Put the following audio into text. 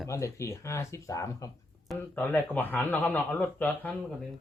บ้านเลขที่ 53 ครับ ต๋อนแรกก็บ่หันเนาะครับเนาะ เอารถจอดหั้นก็เลย